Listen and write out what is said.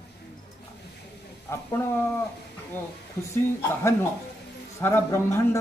ଆପଣ ଖୁସି ତାହା ନୁହଁ, ସାରା ବ୍ରହ୍ମାଣ୍ଡ।